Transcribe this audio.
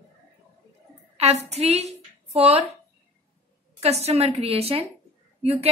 F3 for customer creation. You